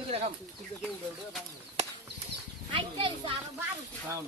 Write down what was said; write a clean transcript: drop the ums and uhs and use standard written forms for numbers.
আইতে আরো 12।